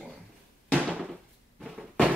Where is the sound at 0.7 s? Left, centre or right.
Right.